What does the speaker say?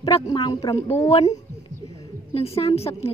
ព្រឹកម៉ោង9:30។